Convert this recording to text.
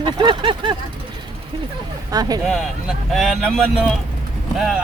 ಹಾಂ, ಹೇಳಿ. ನಮ್ಮನ್ನು.